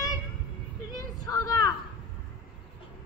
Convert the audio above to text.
Prince होगा।